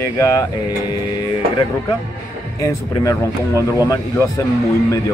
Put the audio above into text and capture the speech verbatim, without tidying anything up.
Llega eh, Greg Rucka en su primer run con Wonder Woman y lo hace muy medio.